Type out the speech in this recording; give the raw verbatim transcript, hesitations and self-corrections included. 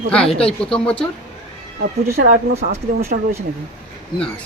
হ্যাঁ, এটাই প্রথম বছর। আর পুজো ছাড়া আর কোনো সাংস্কৃতিক অনুষ্ঠান রয়েছে নাকি? না।